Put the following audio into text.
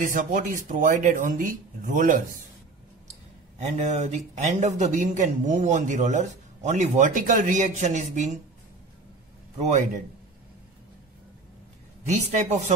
The support is provided on the rollers and the end of the beam can move on the rollers. Only vertical reaction is being provided. This type of